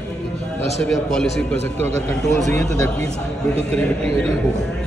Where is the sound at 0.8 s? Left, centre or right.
Centre.